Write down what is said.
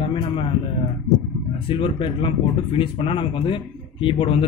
எல்லாமே நம்ம அந்த சில்வர் பிளேட்லாம் போட்டு ஃபினிஷ் பண்ணால் நமக்கு வந்து கீபோர்டு வந்து.